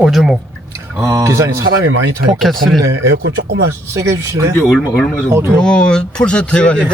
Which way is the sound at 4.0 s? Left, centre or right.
Right.